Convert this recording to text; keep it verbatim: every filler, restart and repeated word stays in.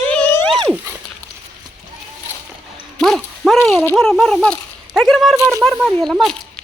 मार मार याला, मार मार मार, काय मार मार मार मार याला मार.